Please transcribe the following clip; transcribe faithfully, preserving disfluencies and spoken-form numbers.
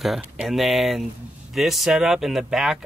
Okay. And then this setup in the back,